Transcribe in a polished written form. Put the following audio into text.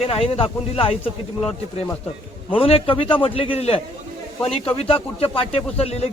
आणि आईने दाखवून दिलं आईचं किती मुलावरती प्रेम असतं. म्हणून एक कविता म्हटली गेलेली आहे, पण ही कविता कुठच्या पाठ्यपुस्तक लिहिली.